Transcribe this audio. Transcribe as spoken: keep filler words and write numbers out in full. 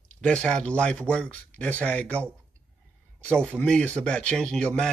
That's how the life works. That's how it goes. So for me, it's about changing your mind.